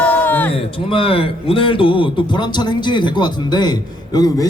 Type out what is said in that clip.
네, 정말 오늘도 또 보람찬 행진이 될 것 같은데 여기.